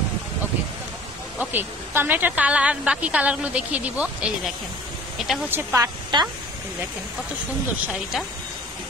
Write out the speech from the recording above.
ওকে ওকে, তো আমরা এটা কালার, বাকি কালারগুলো দেখিয়ে দিব। এই যে দেখেন, এটা হচ্ছে পাটটা, এই দেখেন কত সুন্দর শাড়িটা।